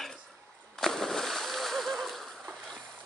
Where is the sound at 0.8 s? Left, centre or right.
Centre.